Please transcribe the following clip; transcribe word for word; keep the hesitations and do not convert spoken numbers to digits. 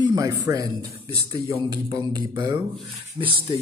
My friend, Mister Yonghy Bonghy Bo, Mister.